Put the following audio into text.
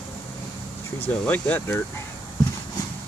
Tree's gonna like that dirt.